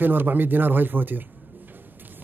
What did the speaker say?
2400 دينار وهي الفواتير.